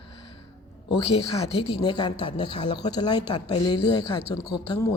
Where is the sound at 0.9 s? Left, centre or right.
Left.